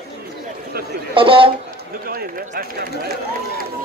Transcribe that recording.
Aba.